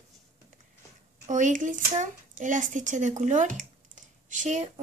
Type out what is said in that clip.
O igliță, elastice de culori și